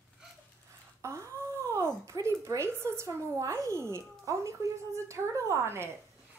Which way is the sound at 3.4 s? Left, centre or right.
Right.